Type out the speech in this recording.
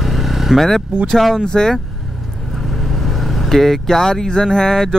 मैंने पूछा उनसे कि क्या रीज़न है जो